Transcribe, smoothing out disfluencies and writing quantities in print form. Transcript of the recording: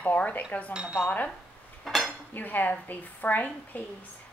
Bar that goes on the bottom. You have the frame piece.